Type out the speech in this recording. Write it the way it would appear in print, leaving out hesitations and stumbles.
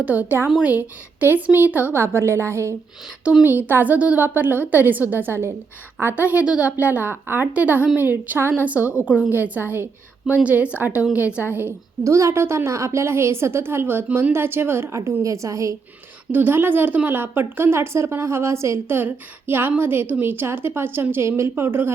होतं, त्यामुळे तेच मी इथं वापरलेलं आहे. तुम्ही ताजं दूध वापरलं तरीसुद्धा चालेल. आता हे दूध आपल्याला 8 ते 10 मिनिट छान असं उकळून घ्यायचं आहे, म्हणजेच आटवून घ्यायचं आहे. दूध आटवताना आपल्याला हे सतत हलवत मंद आचेवर आटवून घ्यायचं आहे. दुधाला जर तुम्हाला पटकन दाटसरपणा हवा असेल तर यामध्ये तुम्ही 4 ते 5 चमचे मिल्क पावडर.